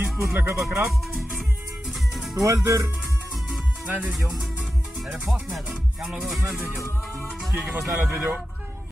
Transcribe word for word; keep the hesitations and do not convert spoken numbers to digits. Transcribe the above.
Ísbúð til að kaupa krabb. Þú heldur? Snæland Video. Það er pott með þetta. Gamla góða Snæland Video. Kíkjum á Snæland Video.